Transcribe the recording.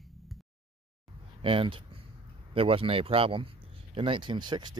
And there wasn't any problem. In 1960,